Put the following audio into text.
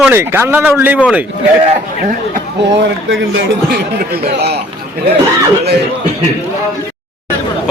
പോണ് കണ്ണട ഉള്ളി പോണ്.